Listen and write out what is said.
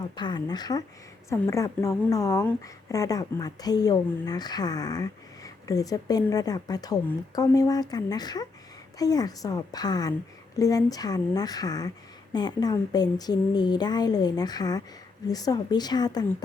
อบผ่านนะคะสำหรับน้องๆระดับมัธยมนะคะ หรือจะเป็นระดับประถมก็ไม่ว่ากันนะคะ ถ้าอยากสอบผ่านเลื่อนชั้นนะคะ แนะนำเป็นชิ้นนี้ได้เลยนะคะ หรือสอบวิชาต่าง